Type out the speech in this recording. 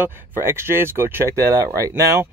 for XJs. Go check that out right now.